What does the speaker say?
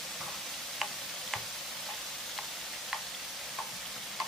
(no speech)